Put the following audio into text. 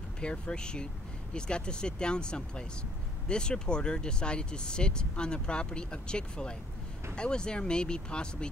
Prepare for a shoot. He's got to sit down someplace. This reporter decided to sit on the property of Chick-fil-A. I was there maybe possibly.